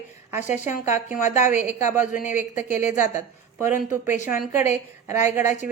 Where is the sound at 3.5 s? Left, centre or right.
Centre.